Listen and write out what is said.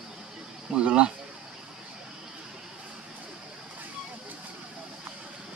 1 កន្លះ។